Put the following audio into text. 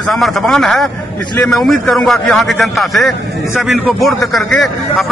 सामर्थ्यवान है, इसलिए मैं उम्मीद करूंगा कि यहाँ की जनता से सब इनको वोट करके।